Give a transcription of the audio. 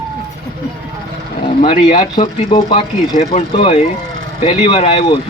મારી યાદશક્તિ બહુ પાકી છે, પણ તોય પહેલી વાર આવ્યો છું.